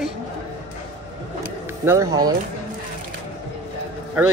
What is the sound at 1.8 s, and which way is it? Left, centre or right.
Speech, centre.